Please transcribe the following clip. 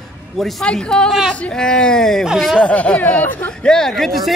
What is Hi, Coach. Hey, what's up? Yeah, good to see.